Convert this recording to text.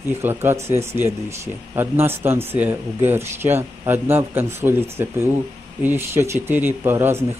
Их локация следующая. Одна станция в ГРЩ, одна в консоли ЦПУ и еще 4 по разных